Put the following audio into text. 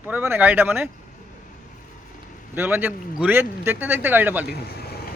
পরে মানে গাড়িটা মানে দেখলাম যে ঘুরিয়ে দেখতে দেখতে গাড়িটা পাল্টে গেছে।